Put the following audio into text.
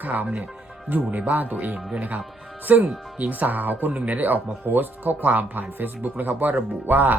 คามเนี่ยอยู่ในบ้านตัวเองด้วยนะครับ ซึ่งหญิงสาวคนหนึ่งเนี่ยได้ออกมาโพสต์ข้อความผ่าน Facebook นะครับว่าระบุว่า